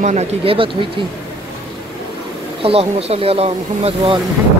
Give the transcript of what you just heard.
की गैबत हुई थी। अल्लाहुम्मा सल्ली अला मुहम्मद व आल मुहम्मद।